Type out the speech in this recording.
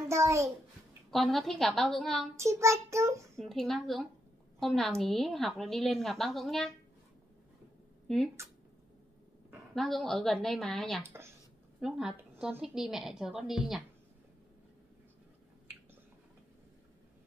Rồi. Con có thích gặp bác Dũng không? Thích bác Dũng. Ừ, thích bác Dũng. Hôm nào nghỉ học là đi lên gặp bác Dũng nhá. Ừ. Bác Dũng ở gần đây mà nhỉ. Lúc nào con thích đi mẹ lại chờ con đi nhỉ.